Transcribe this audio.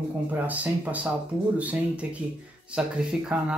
Comprar sem passar apuro, sem ter que sacrificar nada.